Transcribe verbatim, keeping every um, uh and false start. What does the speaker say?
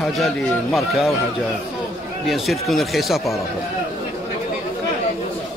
حاجة اللي ماركة وحاجه bien sûr تكون رخيصة par rapport.